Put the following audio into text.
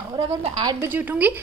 और अगर मैं 8 बजे उठूँगी